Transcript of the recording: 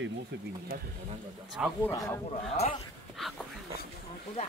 모습이니까 대단한 거죠. 아고라, 아고라. 아고라.